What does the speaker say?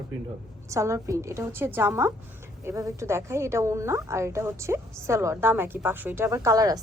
Print হবে। Salwar print. এটা হচ্ছে জামা, এভাবে একটু দেখাই। এটা ওড়না আর এটা হচ্ছে সালোয়ার। দাম একই 500। এটা আবার কালার আছে।